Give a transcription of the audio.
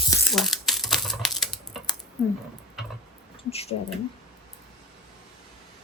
뭐야? 좀 줄여야 되나?